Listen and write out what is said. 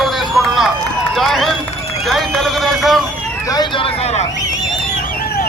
తీసుకుంటున్నా. జై హింద్, జై తెలుగుదేశం, జై జనసేన.